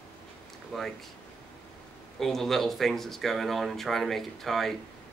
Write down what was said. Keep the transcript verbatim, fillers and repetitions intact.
Like all the little things that's going on and trying to make it tight.